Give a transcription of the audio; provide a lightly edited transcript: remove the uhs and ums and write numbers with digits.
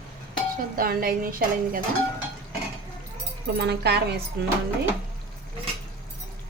చూద్దామండి, 5 నిమిషాలు అయింది కదా. ఇప్పుడు మనం కారం వేసుకుందామండి.